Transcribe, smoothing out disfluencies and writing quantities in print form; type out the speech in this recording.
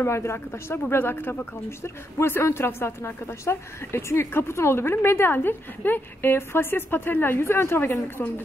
Vardır arkadaşlar. Bu biraz arka tarafa kalmıştır. Burası ön taraf zaten arkadaşlar. Çünkü kaputun olduğu bölüm medialdir ve facies patella yüzü ön tarafa gelmek zorundadır.